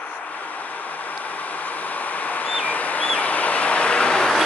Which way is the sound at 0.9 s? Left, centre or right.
Left.